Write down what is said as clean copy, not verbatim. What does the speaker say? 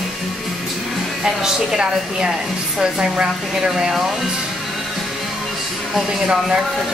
And shake it out at the end. So as I'm wrapping it around, holding it on there for